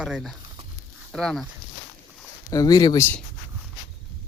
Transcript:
करायला रानात विहिरीपाशी.